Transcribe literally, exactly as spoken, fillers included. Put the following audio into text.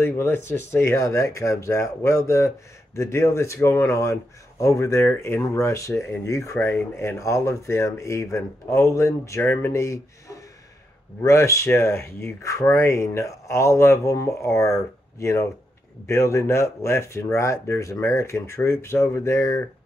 Well, let's just see how that comes out. Well, the, the deal that's going on over there in Russia and Ukraine and all of them, even Poland, Germany, Russia, Ukraine, all of them are, you know, building up left and right. There's American troops over there.